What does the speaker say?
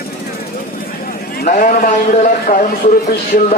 नयन मांगडेला कायमस्वरूपी शिल्ड.